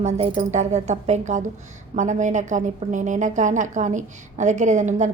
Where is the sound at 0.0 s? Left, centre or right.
Right.